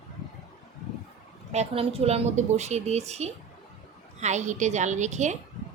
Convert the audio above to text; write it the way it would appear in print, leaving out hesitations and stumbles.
এখন আমি চুলার মধ্যে বসিয়ে দিয়েছি হাই হিটে জাল রেখে।